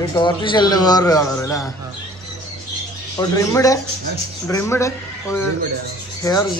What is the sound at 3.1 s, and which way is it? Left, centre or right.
A man's voice, centre.